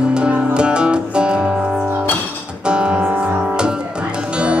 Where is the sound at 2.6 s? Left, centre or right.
Centre.